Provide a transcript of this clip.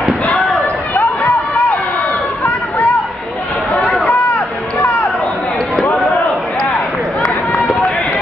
Go, Will, go! Keep on it, Will! Good job, good job!